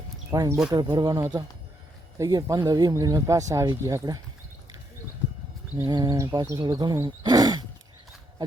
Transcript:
પાણીની બોટલ ભરવાનો હતો. થઈ ગયો 15-20 મિનિટમાં પાછા આવી ગયા આપણે. ને પાછું થોડું ઘણું.